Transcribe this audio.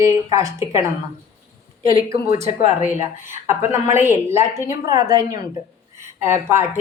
കാഷ്ടിക്കണമെന്ന് എലിക്കും പൂച്ചക്കും അറിയില്ല. അപ്പം നമ്മൾ എല്ലാറ്റിനും പ്രാധാന്യമുണ്ട്. പാട്ട്.